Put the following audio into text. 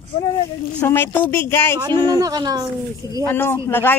So may tubig, guys. Yung Ano na ka nang sige. Ano, lagay.